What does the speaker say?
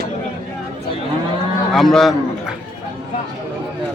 আমরা।